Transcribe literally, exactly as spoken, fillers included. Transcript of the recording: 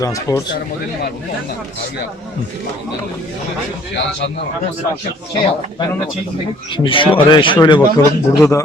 Transport. Şimdi şu araya şöyle bakalım. Burada da.